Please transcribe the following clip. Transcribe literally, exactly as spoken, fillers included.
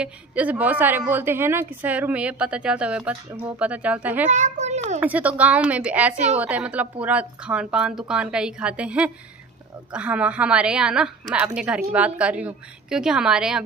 जैसे बहुत सारे बोलते हैं ना कि शहरों में ये पता चलता है, वो पता चलता है, ऐसे तो गांव में भी ऐसे ही होता है, मतलब पूरा खान पान दुकान का ही खाते हैं। हम हमारे यहाँ ना, मैं अपने घर की बात कर रही हूँ, क्योंकि हमारे यहाँ।